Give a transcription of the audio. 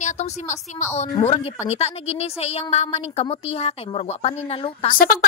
Atong sima-simaon. Murag gipangita na gini sa iyang mama ning kamutiha kay murag wa pa ni nalutas. Sa.